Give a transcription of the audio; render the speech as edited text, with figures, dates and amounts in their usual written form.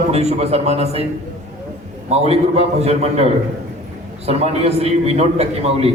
पुढील शुभ सन्मान असेल माऊली कृपा भजन मंडळ, सन्माननीय श्री विनोद टके माऊली.